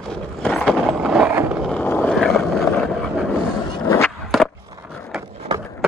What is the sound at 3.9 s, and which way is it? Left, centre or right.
Skateboard, centre.